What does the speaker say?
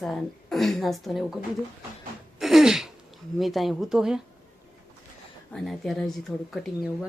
નાસ્તો ને એવું કરી દીધું. મેં ત્યાં હૂતો હે અને અત્યારે હજી થોડુંક કટિંગ એવું.